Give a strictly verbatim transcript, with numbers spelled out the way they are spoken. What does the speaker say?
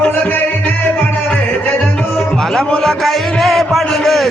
బలములకైనే పడవేచెదను. బలములకైనే పడివే.